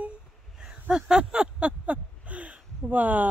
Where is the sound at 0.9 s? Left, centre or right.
Centre; by 3.3 s right.